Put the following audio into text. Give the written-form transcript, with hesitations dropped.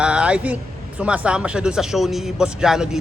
I think sumasama siya dun sa show ni Boss Janno dito.